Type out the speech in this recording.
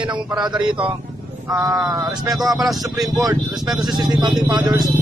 Ng parada rito. Respeto nga pala sa Supreme Board, respeto sa 16 Founding Fathers.